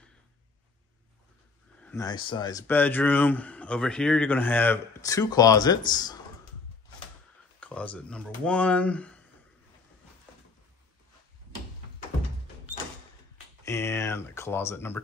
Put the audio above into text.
Nice size bedroom. Over here, you're going to have two closets. Closet number one and closet number